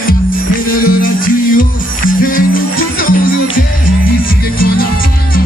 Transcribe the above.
Tiene olor a chivo en un cuarto de hotel y sigue con la.